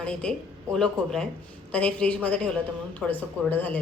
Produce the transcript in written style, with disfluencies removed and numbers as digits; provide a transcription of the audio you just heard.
आणि ते ओलं खोबरं आहे. तर हे फ्रीजमध्ये ठेवलं होतं म्हणून थोडंसं कोरडं झालेलं.